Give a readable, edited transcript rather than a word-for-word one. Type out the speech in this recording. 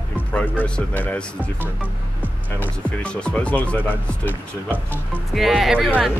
In progress, and then as the different panels are finished, I suppose, as long as they don't disturb you too much. Yeah, everyone.